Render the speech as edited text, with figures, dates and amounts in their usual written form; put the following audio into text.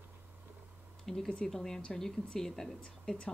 And you can see the lantern. You can see it that it's